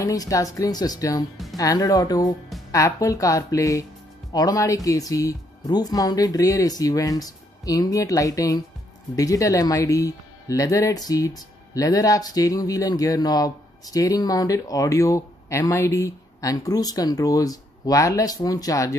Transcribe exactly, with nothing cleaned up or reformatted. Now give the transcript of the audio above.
Inch touchscreen system, Android Auto, Apple CarPlay, automatic A C, roof mounted rear A C vents, ambient lighting, digital M I D, leatherette seats, leather wrapped steering wheel and gear knob, steering mounted audio, M I D and cruise controls, wireless phone charger.